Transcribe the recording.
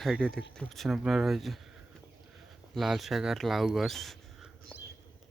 সাইডে দেখতে পাচ্ছেন আপনারা ওই যে লাল শাক আর লাউ গাছ।